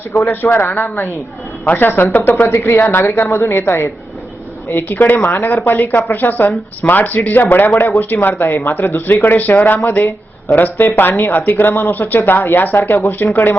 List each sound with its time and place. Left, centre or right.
0.3 s speech: left
2.5 s a woman's voice: left
7.8 s speech: left